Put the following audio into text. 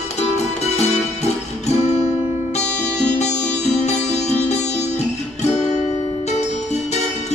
(no speech)